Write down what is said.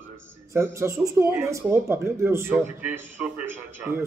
Você assustou, né? Você falou, opa, meu Deus do céu. Eu fiquei super chateado.